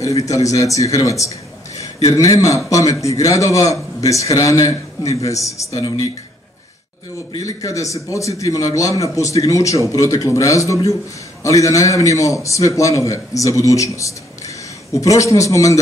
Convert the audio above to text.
Revitalizacije Hrvatske. Jer nema pametnih gradova bez hrane ni bez stanovnika. Je ovo prilika da se podsjetimo na glavna postignuća u proteklom razdoblju, ali da najavimo sve planove za budućnost. U prošlom smo mandatu